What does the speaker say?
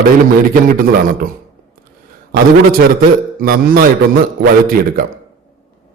കടയിൽ മേടിക്കാൻ കിട്ടുന്നതാണ് കേട്ടോ. അതുകൂടെ ചേർത്ത് നന്നായിട്ടൊന്ന് വഴറ്റിയെടുക്കാം.